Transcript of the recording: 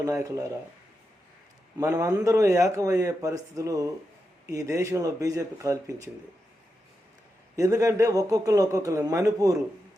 నాయకులారా, మనమందరం ఏకమయ్యే పరిస్థితులు ఈ దేశంలో బీజేపీ కల్పించింది. ఎందుకంటే ఒక్కొక్కరిని ఒక్కొక్కరిని మణిపూరు.